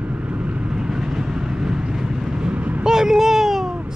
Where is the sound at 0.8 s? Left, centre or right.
Centre.